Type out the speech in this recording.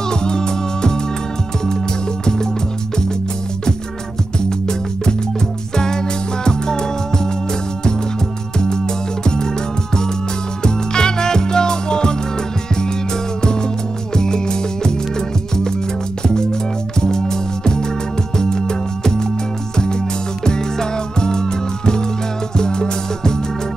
Zion is my home, and I don't want to leave it alone. Zion is the place I want to go now, Zion.